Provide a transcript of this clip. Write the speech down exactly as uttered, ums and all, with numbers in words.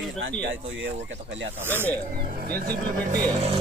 జేసీబీలు పెట్టి.